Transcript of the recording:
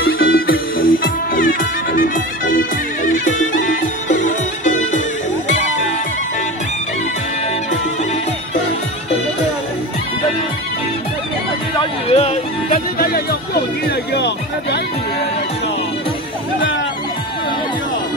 点雨，咱这边要过去了，要那点雨，对不对？